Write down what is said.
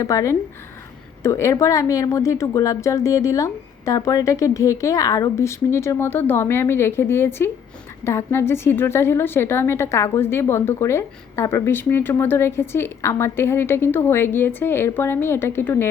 পারেন। তো এরপর আমি এর মধ্যে একটু গোলাপ জল দিয়ে দিলাম। তারপর এটাকে ঢেকে আরও 20 মিনিটের মতো দমে আমি রেখে দিয়েছি। ঢাকনার যে ছিদ্রটা ছিল সেটাও আমি একটা কাগজ দিয়ে বন্ধ করে তারপর 20 মিনিটের মতো রেখেছি। আমার তেহারিটা কিন্তু হয়ে গিয়েছে। এরপর আমি এটাকে একটু